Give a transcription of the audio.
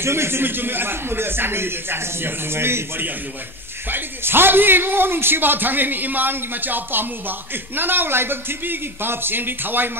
ꯆꯨꯝꯃꯤ ꯆꯨꯝꯃꯤ ꯆꯨꯝꯃꯤ ꯑꯆꯨꯝꯕꯅꯦ ꯑꯆꯨꯝꯕꯅꯦ ꯌꯥꯝ ꯅꯨꯡꯉꯥꯏ ꯋꯥꯔꯤ ꯌꯥꯝ ꯅꯨꯡꯉꯥꯏ। ꯁꯥꯕꯤ ꯏꯕꯨꯡꯉꯣ ꯅꯨꯡꯁꯤꯕ ꯊꯥꯡꯂꯦꯟ ꯏꯃꯥꯟꯒꯤ ꯃꯆꯥ ꯄꯥꯝꯃꯨꯕ ꯅꯅꯥꯎ ꯂꯥꯏꯕꯛ ꯊꯤꯕꯤꯒꯤ ꯄꯥꯞ ꯆꯦꯟꯕꯤ ꯊꯋꯥꯏ।